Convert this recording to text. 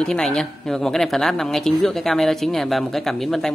Như thế này nhá. Một cái đèn flash nằm ngay chính giữa cái camera chính này và một cái cảm biến vân tay.